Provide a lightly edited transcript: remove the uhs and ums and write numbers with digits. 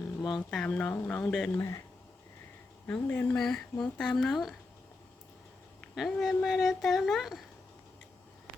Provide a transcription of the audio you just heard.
มองตามน้องน้องเดินมา น้องเดินมา มองตามน้อง น้องเดินมาเดินตามน้อง